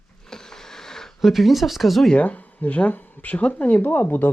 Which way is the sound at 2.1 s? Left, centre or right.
Left.